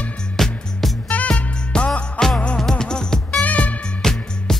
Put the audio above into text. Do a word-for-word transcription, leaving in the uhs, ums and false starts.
Uh-uh.